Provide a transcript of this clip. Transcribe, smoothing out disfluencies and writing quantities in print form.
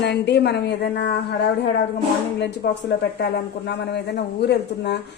అండి. మనం ఏదైనా హడావిడి హడావిడిగా మార్నింగ్ లంచ్ బాక్స్లో పెట్టాలనుకున్నా, మనం ఏదైనా ఊరు వెళ్తున్నా.